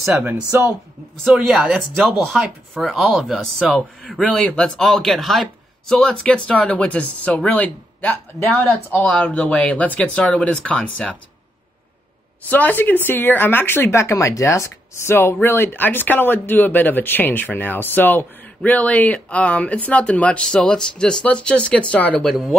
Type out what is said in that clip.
7. So yeah, that's double hype for all of us. So really, let's all get hype. So let's get started with this. So really, now that's all out of the way, let's get started with this concept. So as you can see here, I'm actually back at my desk. So really, I just kind of want to do a bit of a change for now. So really, it's nothing much. So let's just get started with